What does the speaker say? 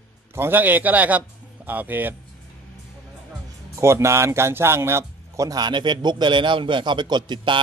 ของช่างเอกก็ได้ครับเพจ โคตรนานการช่างนะครับ ค้นหาใน Facebook ได้เลยนะเพื่อนๆเข้าไปกดติดตาม